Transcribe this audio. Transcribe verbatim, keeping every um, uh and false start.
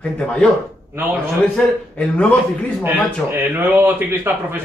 Gente mayor. No, no. Suele ser el nuevo ciclismo, macho. El, El nuevo ciclista profesional.